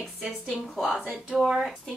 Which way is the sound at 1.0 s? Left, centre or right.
Centre.